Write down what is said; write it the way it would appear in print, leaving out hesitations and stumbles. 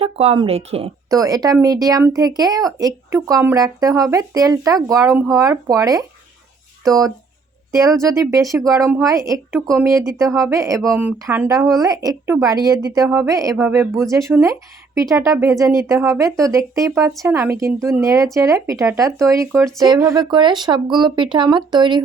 কম রেখে। তো এটা মিডিয়াম থেকে একটু কম রাখতে হবে তেলটা গরম হওয়ার পরে। তো তেল যদি বেশি গরম হয় একটু কমিয়ে দিতে হবে এবং ঠান্ডা হলে একটু বাড়িয়ে দিতে হবে। এভাবে বুঝে শুনে পিঠাটা ভেজে নিতে হবে। তো দেখতেই পাচ্ছেন আমি কিন্তু নেড়ে চেড়ে পিঠাটা তৈরি করছি। এভাবে করে সবগুলো পিঠা আমার তৈরি।